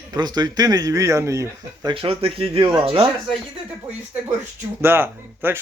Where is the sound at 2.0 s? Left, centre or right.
Right.